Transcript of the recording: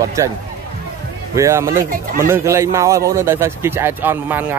គាត់ចេញវាមនុស្សកលែងមកហើយបងប្អូន ដោយសារគេឆ្អែតឆ្អន់ប្រហែលថ្ងៃ។